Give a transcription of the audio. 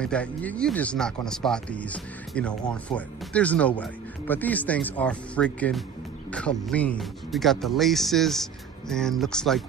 Like that, you're just not going to spot these, you know, on foot. There's no way. But these things are freaking clean. We got the laces and looks like